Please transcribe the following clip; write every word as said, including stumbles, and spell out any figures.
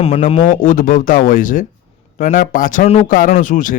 મનમાં ઉદ્ભવતા હોય છે. તો એના પાછળનું કારણ શું છે?